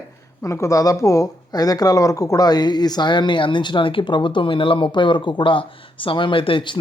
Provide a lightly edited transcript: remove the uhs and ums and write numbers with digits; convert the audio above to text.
మనకు దాదాపు 5 ఎకరాల వరకు కూడా ఈ సాయాన్ని అందించడానికి ప్రభుత్వం ఈ నెల 30 వరకు కూడా సమయం అయితే ఇచ్చింది.